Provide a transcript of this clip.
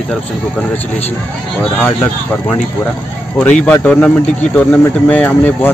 तरफ से उनको कंग्रेचुलेशन और hard luck for Bandipora. और रही बात टूर्नामेंट की, टूर्नामेंट में हमने बहुत